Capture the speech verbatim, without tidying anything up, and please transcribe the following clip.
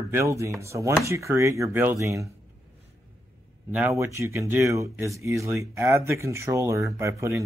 Building. So once you create your building, now what you can do is easily add the controller by putting